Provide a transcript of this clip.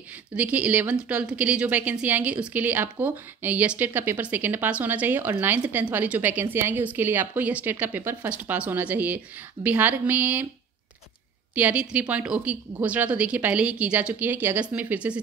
तो देखिए 11th 12th के लिए जो वैकेंसी आएंगी उसके लिए आपको एसटेट का पेपर सेकंड पास होना चाहिए और 9th 10th वाली जो वैकेंसी आएंगी उसके लिए आपको एसटेट का paper first pass होना चाहिए। बिहार में TRE 3.0 की घोषणा तो देखिए पहले ही की जा चुकी है कि अगस्त में फिर से।